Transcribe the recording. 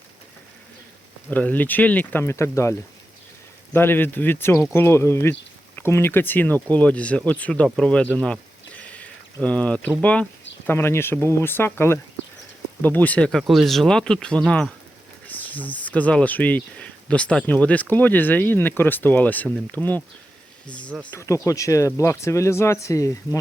Лічильник там і так далі. Далі від комунікаційного колодязя от сюди проведена труба. Там раніше був гусак, але бабуся, яка колись жила тут, вона сказала, що їй достатньо води з колодязя, і не користувалася ним. Тому хто хоче благ цивілізації, може.